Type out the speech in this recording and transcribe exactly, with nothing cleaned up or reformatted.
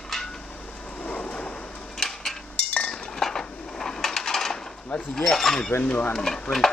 ว่าสิแยกให้เพิ่นอยู่หั่นเพิ่น